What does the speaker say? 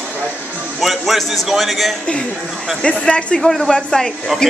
Where's this going again? This is actually going to the website. Okay.